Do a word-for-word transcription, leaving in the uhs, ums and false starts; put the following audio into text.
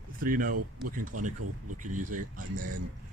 three nil, looking clinical, looking easy, and then